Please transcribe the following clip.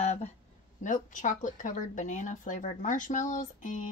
Milk chocolate covered banana flavored marshmallows.